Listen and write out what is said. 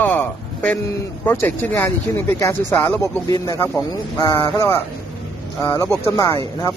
เป็นโปรเจกต์ชิ้นงานอีกชิ้นหนึ่งเป็นการศึกษาระบบลงดินนะครับของเขาเรียกว่า ระบบจำหน่ายนะครับ